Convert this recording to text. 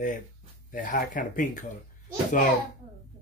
That hot kind of pink color. So.